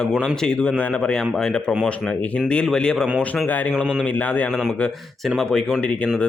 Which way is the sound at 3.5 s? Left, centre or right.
Left.